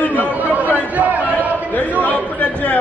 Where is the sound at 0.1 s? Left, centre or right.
Right.